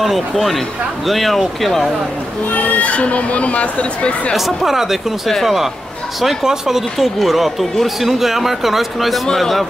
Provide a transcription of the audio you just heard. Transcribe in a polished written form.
No Cone ganha o que lá? Um Sunomono Master Especial. Essa parada aí que eu não sei falar. Só encosta falou do Toguro, ó. Toguro, se não ganhar, marca nós que nós. Mas